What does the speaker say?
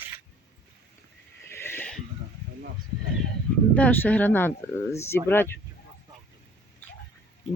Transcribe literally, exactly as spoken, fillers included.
Да, ще гранат е, зібрати.